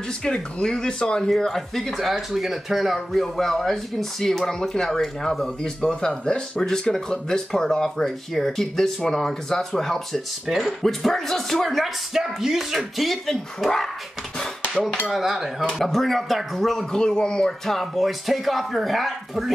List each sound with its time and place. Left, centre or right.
0.2 s speech: centre
1.3 s speech: centre
15.0 s speech: centre
17.5 s speech: centre